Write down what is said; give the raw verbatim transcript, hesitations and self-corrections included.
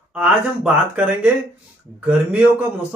आज हम बात करेंगे गर्मियों का मौसम।